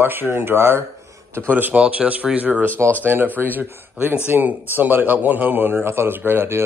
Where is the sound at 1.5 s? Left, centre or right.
Right.